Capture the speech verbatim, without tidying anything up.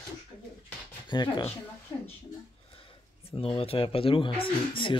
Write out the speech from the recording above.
Кошка, девочка. Яка? Женщина, женщина. Це нова твоя подруга? Сі-